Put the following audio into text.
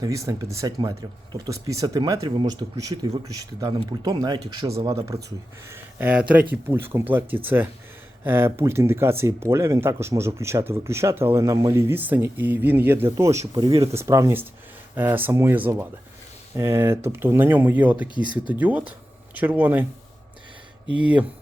На відстань 50 метрів. Тобто з 50 метрів ви можете включити і виключити даним пультом, навіть якщо завада працює. Третій пульт в комплекті — це пульт індикації поля. Він також може включати-виключати, але на малій відстані, і він є для того, щоб перевірити справність самої завади. Тобто на ньому є отакий світодіод червоний. І